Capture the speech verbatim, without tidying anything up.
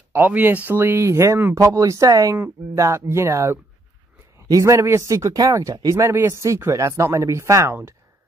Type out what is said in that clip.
Obviously, him probably saying that, you know, he's meant to be a secret character. He's meant to be a secret that's not meant to be found.